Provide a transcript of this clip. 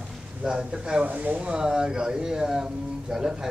Lời tiếp theo anh muốn gửi đến thầy.